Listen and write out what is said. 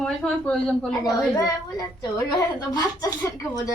সময় সময় প্রয়োজন পড়লে বড় হয়ে যায়। ওইভাবে বোঝাচ্ছে, ওইভাবে তো বাচ্চাদেরকে বোঝা।